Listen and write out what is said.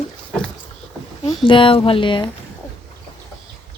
দাও ভালো।